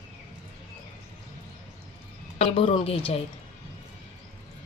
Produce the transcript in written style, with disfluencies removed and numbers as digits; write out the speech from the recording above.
भरून घ्यायचे आहेत.